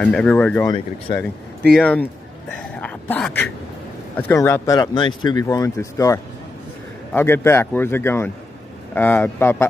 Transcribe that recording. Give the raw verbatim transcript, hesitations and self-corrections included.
I'm everywhere I go, I make it exciting. The, um, ah, fuck. I was gonna wrap that up nice too before I went to the store. I'll get back. Where's it going? Uh, about, about.